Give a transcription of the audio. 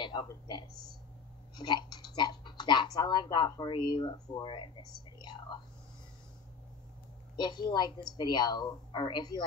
Over this. Okay, so that's all I've got for you for this video. If you like this video, or if you